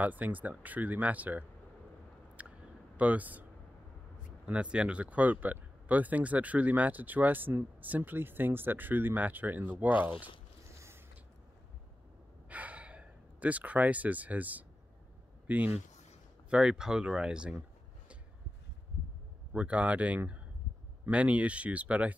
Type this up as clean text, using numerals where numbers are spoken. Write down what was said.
Things that truly matter. Both, and that's the end of the quote, but both things that truly matter to us and simply things that truly matter in the world. This crisis has been very polarizing regarding many issues, but I